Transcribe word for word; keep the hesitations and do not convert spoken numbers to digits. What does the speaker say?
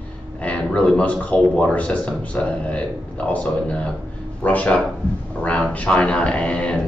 And really most cold water systems, uh, also in uh, Russia, around China, and